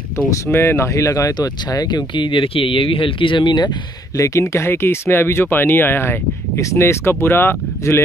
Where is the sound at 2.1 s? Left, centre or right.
Left.